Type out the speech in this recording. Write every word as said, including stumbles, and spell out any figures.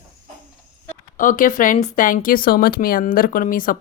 Okay friends, thank you so much. మీ అందరు కూడా మీ support.